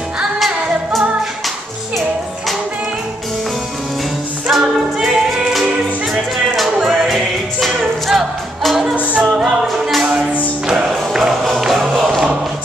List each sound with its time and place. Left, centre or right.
4.5 s a capella: centre
6.5 s music: centre
8.9 s music: right
9.3 s music: centre
9.7 s a capella: centre
10.7 s music: centre
11.4 s music: centre